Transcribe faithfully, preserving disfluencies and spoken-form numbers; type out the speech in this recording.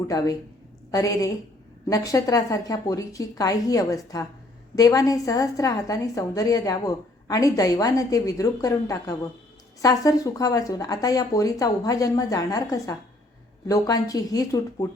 उटावे. अरे रे, नक्षत्रासारख्या पोरीची काय ही अवस्था! देवाने सहस्त्र हातांनी सौंदर्य द्यावं आणि दैवानं ते विद्रूप करून टाकावं. सासर सुखावाचून आता या पोरीचा उभा जन्म जाणार कसा? लोकांची ही चुटपुट.